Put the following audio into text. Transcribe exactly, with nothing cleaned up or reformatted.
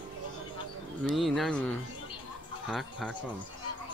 นี่นั่ง พักพักก่อน